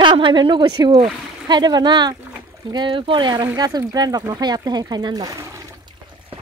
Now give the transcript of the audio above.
Kaham hamya nugo siwo. Hai de bana. Hingke pore aro hingke aswk brand rok no khai apte hai khainan rok.